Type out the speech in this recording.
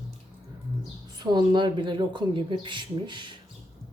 Soğanlar bile lokum gibi pişmiş.